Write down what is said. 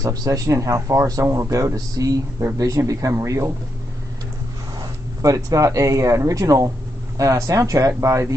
Obsession and how far someone will go to see their vision become real. But it's got an original soundtrack by the